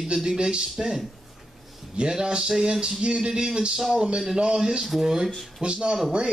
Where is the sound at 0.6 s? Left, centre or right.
Centre.